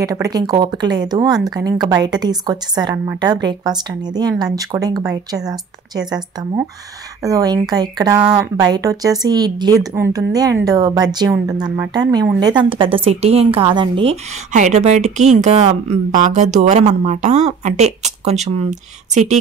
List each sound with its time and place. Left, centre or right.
0.0 s speech: centre